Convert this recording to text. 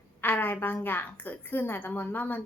อะไรบางอย่างเกิดขึ้นนะแต่มนว่ามัน